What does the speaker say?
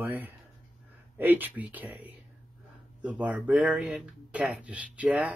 HBK, the Barbarian, Cactus Jack.